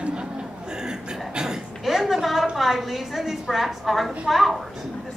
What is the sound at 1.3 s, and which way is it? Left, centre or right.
Cough, centre.